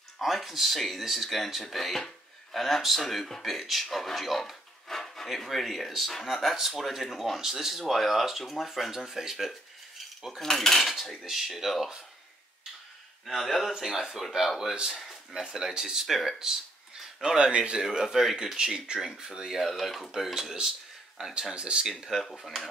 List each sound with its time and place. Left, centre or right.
0.2 s a sound: centre
0.7 s speech: centre
2.0 s a sound: centre
3.0 s cutlery: centre
3.5 s speech: centre
10.4 s cutlery: centre
11.2 s speech: centre
13.2 s speech: centre
13.7 s speech: centre; by 17.7 s right
17.9 s speech: centre
19.5 s speech: centre
20.1 s speech: centre
21.5 s speech: right
22.4 s speech: centre